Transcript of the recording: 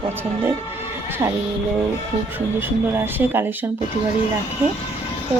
পছন্দের। শাড়িগুলো খুব সুন্দর সুন্দর আসে, কালেকশন প্রতিবারই রাখে। তো।